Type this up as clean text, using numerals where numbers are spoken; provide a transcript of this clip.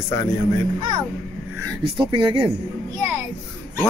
Son here, man. Oh. He's stopping again. Yes.